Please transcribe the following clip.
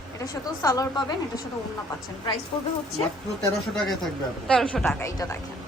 এটার সাথেও সালোয়ার পাবেন, এটার সাথে ওড়না পাচ্ছেন। প্রাইস পড়বে হচ্ছে মাত্র 1300 টাকায় থাকবে আপু। 1300 টাকা। এটা দেখেন।